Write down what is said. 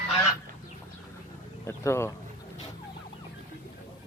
Ito.